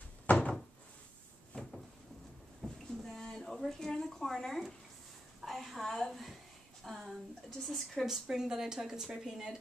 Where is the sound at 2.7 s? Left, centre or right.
Centre.